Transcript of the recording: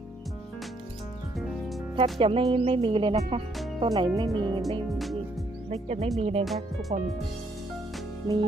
แทบจะไม่มีเลยนะคะต้นไหนไม่มีไม่จะไม่มีเลยค่ะทุกคน มี